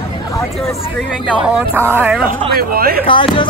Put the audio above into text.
Kato was screaming the whole time. Wait, what? Kato was